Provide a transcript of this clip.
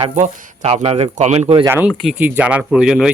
থাকবো। তা আপনাদের কমেন্ট করে জানুন কী কী জানার প্রয়োজন রয়েছে।